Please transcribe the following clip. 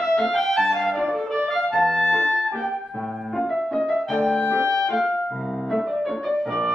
(no speech)